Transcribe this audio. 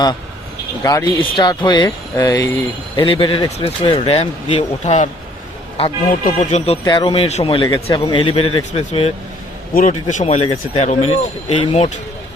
গাড়ি স্টার্ট হয়ে এই elevated expressway ramp দিয়ে ওঠার আগ মুহূর্ত পর্যন্ত 13 মিনিট সময় লেগেছে এবং এলিভেটেড এক্সপ্রেসওয়ে পুরোটিতে সময় লেগেছে 13 মিনিট। এই মোট